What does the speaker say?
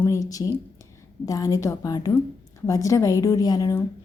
ఇచ్చి దానితో పాటు వజ్ర వైడూర్యాలను.